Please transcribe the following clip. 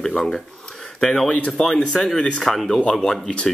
A bit longer. Then I want you to find the centre of this candle. I want you to.